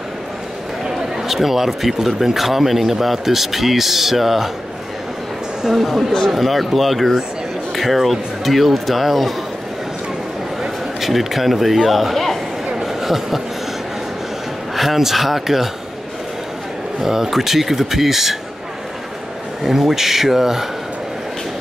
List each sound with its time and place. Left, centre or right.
0.8 s basketball bounce: centre
1.3 s a man's voice: centre
5.8 s speech: centre
11.0 s a man's voice: centre
12.8 s a sound: centre
14.8 s a man's voice: centre
17.0 s a man's voice: centre
19.6 s a man's voice: centre